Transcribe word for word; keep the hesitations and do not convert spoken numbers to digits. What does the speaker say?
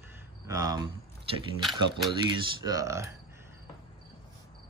Um, taking a couple of these uh,